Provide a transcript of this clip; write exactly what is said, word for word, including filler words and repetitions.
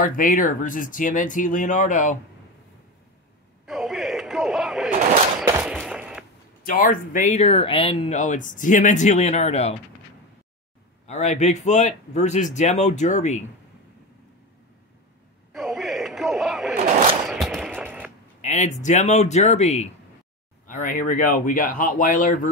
Darth Vader versus T M N T Leonardo. Go big, go Hot Wheels! Darth Vader and, oh, it's T M N T Leonardo. All right, Bigfoot versus Demo Derby. Go big, go Hot Wheels! And it's Demo Derby. All right, here we go. We got Hotweiler versus